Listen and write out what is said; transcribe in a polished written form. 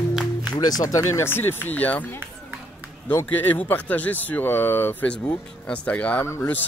Je vous laisse entamer. Merci les filles. Hein. Merci. Donc, et vous partagez sur Facebook, Instagram, le site.